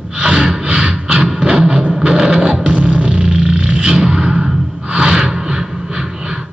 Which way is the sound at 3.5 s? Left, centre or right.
Right.